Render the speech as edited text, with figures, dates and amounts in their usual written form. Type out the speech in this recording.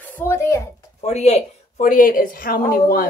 48. 48. 48 is how many ones?